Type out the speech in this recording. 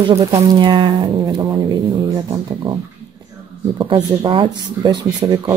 Żeby tam nie wiadomo, nie ile tam tego nie pokazywać. Weźmy sobie